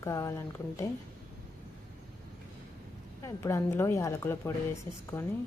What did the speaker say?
కావాలనుకుంటే. ఇప్పుడు అందులో యాలకుల పొడి వేసేసుకొని.